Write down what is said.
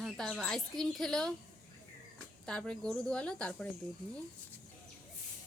তারপর আইসক্রিম খেলো, তারপরে গরু দোয়ালো, তারপরে দুধ নিয়ে।